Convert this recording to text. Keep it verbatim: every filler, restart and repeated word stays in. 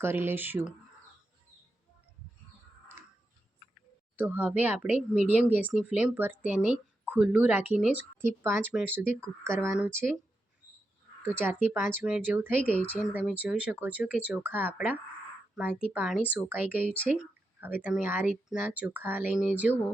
કરી લઈશું. તો હવે આપણે મીડિયમ ગેસની ફ્લેમ પર તેને ખુલ્લું રાખીને જ થી પાંચ મિનિટ સુધી કૂક કરવાનું છે. તો ચારથી પાંચ મિનિટ જેવું થઈ ગયું છે અને તમે જોઈ શકો છો કે ચોખા આપણા માંથી પાણી સુકાઈ ગયું છે. હવે તમે આ રીતના ચોખા લઈને જુઓ.